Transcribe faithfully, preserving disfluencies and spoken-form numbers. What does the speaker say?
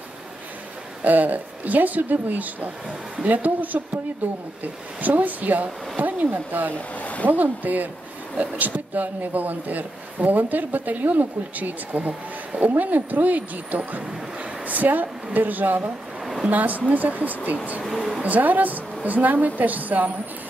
Е, Я сюди вийшла для того, щоб повідомити, що ось я, пані Наталя, волонтер, е, шпитальний волонтер, волонтер батальйону Кульчицького. У мене троє діток. Ця держава нас не захистить. Зараз з нами те ж саме.